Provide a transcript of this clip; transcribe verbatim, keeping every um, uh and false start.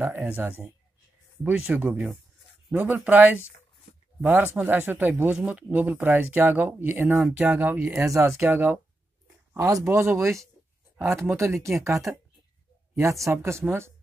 एजाज़ है। बुझ गोबरियो, Nobel prize बारस मज आसो तोह बोजमुत, नोबल प्राइज क्या गो, यह इनाम क्या गो, यह एजाज़ क्या गो। आज बोजो अस अत मुतलिक कह कथ यथ सबकस मज।